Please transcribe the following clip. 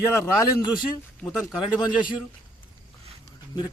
ఇలా ర్యాలీని చూసి మొత్తం కరెంటు బంద్ చేసిర్రు. మీరు.